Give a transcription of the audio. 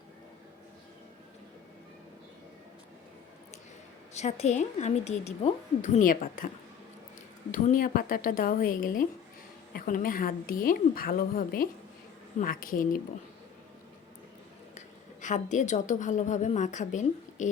সাথে আমি দিয়ে দিব ধনিয়া পাতা। ধনিয়া পাতাটা দেওয়া হয়ে গেলে এখন আমি হাত দিয়ে ভালোভাবে মাখিয়ে নিব। হাত দিয়ে যত ভালোভাবে মাখাবেন এই